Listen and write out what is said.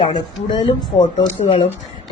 കൂടുതലും ഫോട്ടോസുകളും.